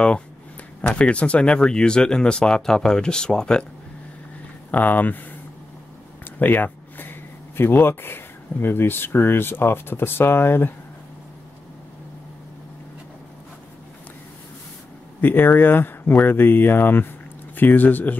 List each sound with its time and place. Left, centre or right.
0.9 s speech: centre
4.6 s speech: left
6.4 s speech: left
15.1 s speech: left